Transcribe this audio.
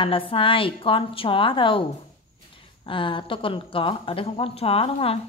Là sai, con chó đâu. Tôi còn có ở đây không con chó đúng không?